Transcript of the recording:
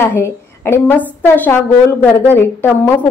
आहे आणि मस्त अशा गोल गरगरीत टम्म.